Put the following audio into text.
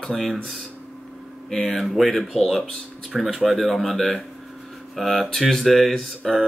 Cleans and weighted pull-ups. That's pretty much what I did on Monday. Tuesdays are